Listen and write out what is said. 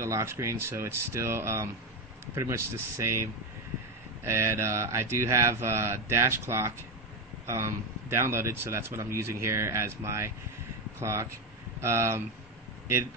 The lock screen, so it's still pretty much the same. And I do have DashClock downloaded, so that's what I'm using here as my clock. It